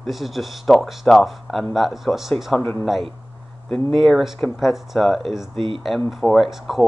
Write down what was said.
This is just stock stuff, and that's got 608. The nearest competitor is the M4X Core.